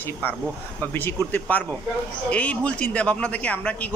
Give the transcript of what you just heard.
পারবো বা বেশি করতে পারবো। এই ভুল চিন্তা ভাবনা থেকে আমরা কি